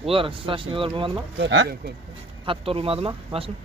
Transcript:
Удар, страшный удар bolmadı ma? A? Qattı urılmadı ma mashina?